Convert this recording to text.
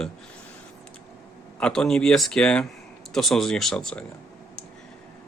A to niebieskie to są zniekształcenia.